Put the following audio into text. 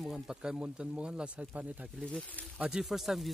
Moikhan Patkai Mountain, moikhan la side phane thakile bi aji first time.